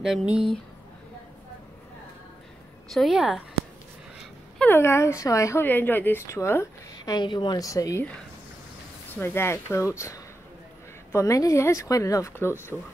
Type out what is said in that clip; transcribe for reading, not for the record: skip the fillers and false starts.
Than me. So yeah. Hello guys, so I hope you enjoyed this tour, and if you want to see, it's my dad clothes. For men, he has quite a lot of clothes though.